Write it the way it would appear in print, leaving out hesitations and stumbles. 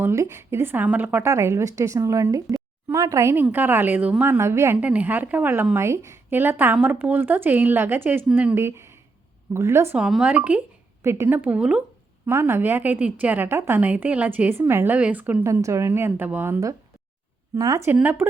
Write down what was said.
Only. ఇది Samarlakota railway స్టేషన్లో అండి. మా ట్రైన్ ఇంకా రాలేదు. మా నవ్వి అంటే నిహారిక వాళ్ళ అమ్మాయి ఇలా తామర పువ్వులతో చైన్ లాగా చేసిందండి. గుళ్ళో సోమవారికి పెట్టిన పువ్వులు మా నవ్యాకైతే ఇచ్చారట. తనైతే ఇలా చేసి మెళ్ళ వేసుకుంటాను చూడండి ఎంత బాగుందో. నా చిన్నప్పుడు.